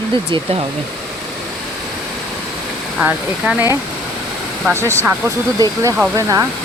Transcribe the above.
যেতে হবে। আর এখানে বাঁশের সাঁকো শুধু দেখলে হবে না।